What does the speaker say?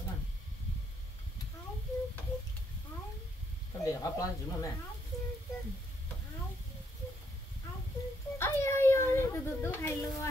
Cái việc áp lên chỉ mà mẹ. Ôi ôi ôi, từ từ từ hay luôn.